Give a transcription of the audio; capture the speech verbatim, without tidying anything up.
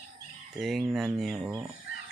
Tingnan niyo, oh.